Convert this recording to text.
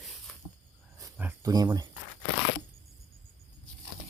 ปลาตัวนี้บ่เนี่ย